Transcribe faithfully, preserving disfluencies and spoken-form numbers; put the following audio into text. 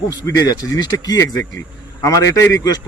খুব স্পিডে যাচ্ছে, জিনিসটা কি এক্স্যাক্টলি? আমার এটাই রিকোয়েস্ট।